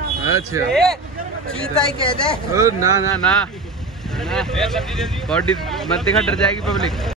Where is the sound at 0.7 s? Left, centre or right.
Centre.